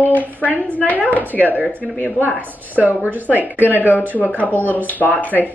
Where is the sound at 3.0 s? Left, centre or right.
Right.